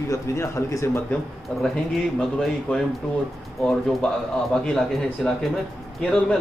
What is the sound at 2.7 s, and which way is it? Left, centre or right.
Speech, centre.